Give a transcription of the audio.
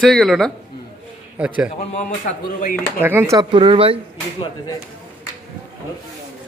হয়ে গেল না? আচ্ছা। এখন মোহাম্মদ সাতপুরের ভাই ইলিশ। এখন চাঁদপুরের ভাই ইলিশ মারতেছে।